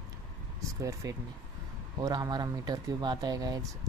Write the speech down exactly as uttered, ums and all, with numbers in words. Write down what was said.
Square feet में। और हमारा मीटर क्यूब आता है गाइज।